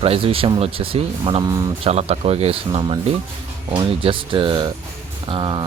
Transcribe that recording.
Price విషయంలో వచ్చేసి మనం చాలా తక్కువగా ఇస్తున్నామండి. Only just.